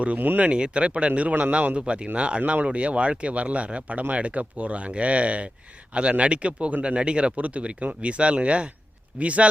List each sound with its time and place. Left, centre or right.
0.2 s speech: right
0.5 s speech: right